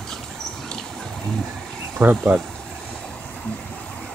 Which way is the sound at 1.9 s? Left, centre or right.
Right.